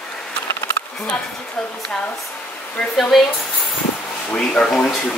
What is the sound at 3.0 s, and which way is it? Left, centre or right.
Speech, centre.